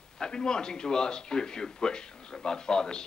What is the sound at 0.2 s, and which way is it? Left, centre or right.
A man's voice, centre.